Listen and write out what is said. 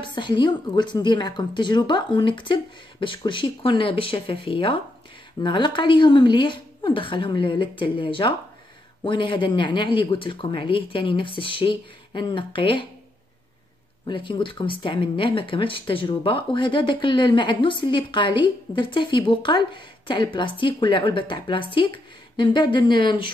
بصح اليوم قلت ندير معكم التجربة ونكتب باش كلشي يكون بالشفافيه. نغلق عليهم مليح وندخلهم للثلاجه. وهنا هذا النعناع اللي قلت لكم عليه تاني نفس الشيء نقية، ولكن قلت لكم استعملناه ما كملتش التجربة. وهذا داك المعدنوس اللي بقالي درته في بوقال تاع البلاستيك ولا علبة تاع بلاستيك. من بعد.